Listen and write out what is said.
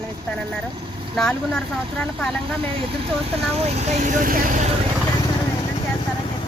ఇస్తానన్నారు. 4.5 సంవత్సరాల కాలంగా మేము ఎదురు చూస్తున్నాము. ఇంకా ఈ రోజు చేస్తారు, రేపు చేస్తారు, ఎల్లుండి చేస్తారని చెప్పి.